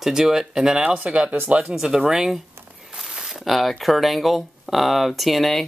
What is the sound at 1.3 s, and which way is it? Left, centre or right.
Speech, right.